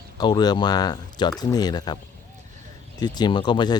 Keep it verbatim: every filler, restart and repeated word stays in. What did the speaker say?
เอาเรือมาจอดที่นี่นะครับ ที่จริงมันก็ไม่ใช่